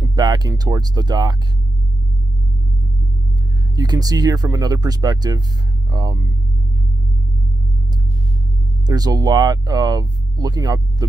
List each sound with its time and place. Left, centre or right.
0.0 s speech: centre
3.7 s speech: centre
8.8 s speech: centre